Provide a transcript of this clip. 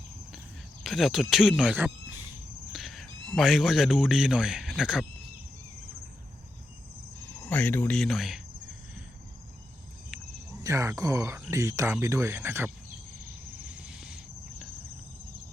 ก็จะสดชื่นหน่อยครับ ใบก็จะดูดีหน่อยนะครับ ใบดูดีหน่อย หญ้าก็ดีตามไปด้วยนะครับ